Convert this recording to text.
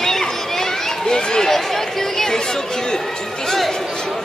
0時。決勝9ゲーム。決勝9、準決勝9。